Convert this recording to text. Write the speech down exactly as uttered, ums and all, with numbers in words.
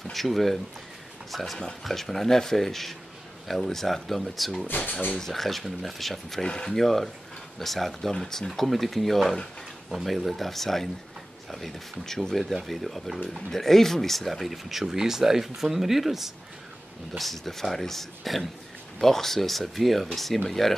פון תשובה, דאס הייסט מאכן חשבון הנפש. אלול איז א הקדמה צו, אלול איז דער חשבון הנפש אויפן פריערדיגן יאר, דאס איז א הקדמה צום קומענדיגן יאר, און ממילא דארף זיין די עבודה פון תשובה, די עבודה, אבער דער אופן ווי ס'איז די עבודה פון תשובה איז דער אופן פון מרירות, און דאס איז דערפאר איז בכתה את אביה ואת אמה ירח.